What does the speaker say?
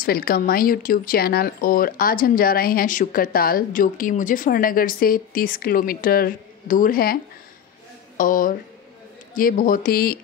Welcome my YouTube channel. और आज हम जा रहे हैं शुक्रताल, जो कि मुजफ्फरनगर से 30 किलोमीटर दूर है। और ये बहुत ही